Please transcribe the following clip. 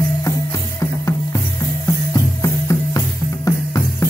(no speech)